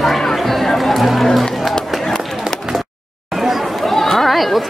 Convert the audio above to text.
All right, we'll